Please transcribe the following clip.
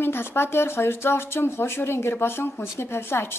Талбай дээр 200 орчим хуушуурын гэр болон хүнсний павильон.